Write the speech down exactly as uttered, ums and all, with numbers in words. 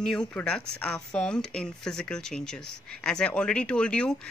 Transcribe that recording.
New products are formed in physical changes. As I already told you,